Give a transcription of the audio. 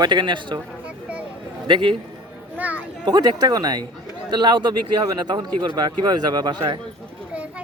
কয় টাকা নিয়ে আসছো? দেখি। পকেটে এক টাকাও নাই। তো লাউ তো বিক্রি হবে না, তখন কি করবা? কিভাবে যাবা বাসায়?